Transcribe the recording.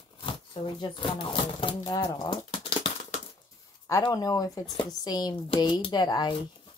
So we're just gonna open that up. I don't know if it's the same day that I